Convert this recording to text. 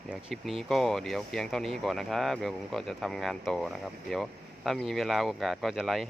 เดี๋ยวคลิปนี้ก็เดี๋ยวเพียงเท่านี้ก่อนนะครับ เดี๋ยวผมก็จะทำงานต่อนะครับ เดี๋ยวถ้ามีเวลาโอกาสก็จะไลฟ์